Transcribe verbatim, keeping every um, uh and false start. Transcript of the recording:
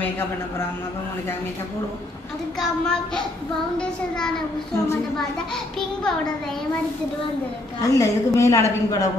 Makeup பண்ண போகிறோம். அம்மா மோனிகா மேக்கப் போடுவோம். அதுக்கு அம்மா ஃபவுண்டேஷன் தானே புஷ்பம் பார்த்தா பிங்க் பவுடர் எடுத்துட்டு வந்திருக்கா. இல்லை, இதுக்கு மேலால பிங்க் பவுடர்.